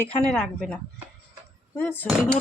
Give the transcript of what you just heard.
এখানে রাখবে না, বুঝেছো? রিমোট।